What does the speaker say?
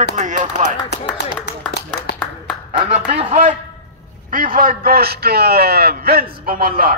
Quickly, A flight. And the B flight goes to Vince Bumanlag.